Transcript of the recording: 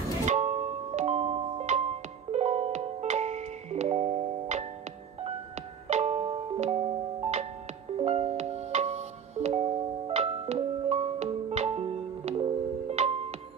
(no speech)